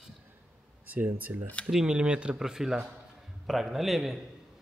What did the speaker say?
7,3 mm profila, prag na levi.